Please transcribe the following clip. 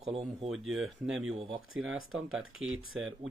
Alkalom, hogy nem jól vakcináztam, tehát kétszer.